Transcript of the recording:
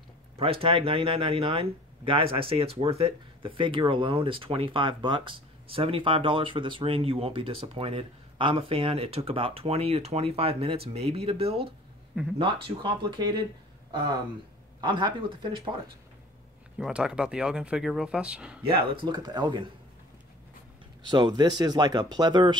Price tag $99.99. Guys, I say it's worth it. The figure alone is 25 bucks. $75 for this ring. You won't be disappointed. I'm a fan. It took about 20 to 25 minutes maybe to build. Mm-hmm. Not too complicated. I'm happy with the finished product. You want to talk about the Elgin figure real fast? Yeah, let's look at the Elgin. So this is like a pleather.